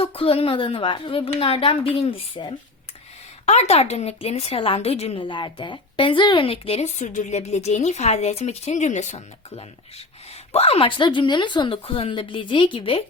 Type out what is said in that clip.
Çok kullanım alanı var ve bunlardan birincisi, ard arda örneklerin sıralandığı cümlelerde benzer örneklerin sürdürülebileceğini ifade etmek için cümle sonunda kullanılır. Bu amaçla cümlenin sonunda kullanılabileceği gibi.